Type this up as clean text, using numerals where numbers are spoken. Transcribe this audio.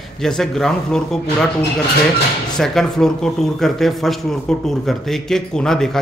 जैसे ground floor को पूरा टूर करते हैं, सेकंड फ्लोर को टूर करते हैं, फर्स्ट फ्लोर को टूर करते हैं, एक एक कोना देखा।